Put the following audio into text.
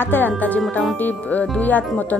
আতের আন্দাজে মোটামুটি 2 হাত মতন।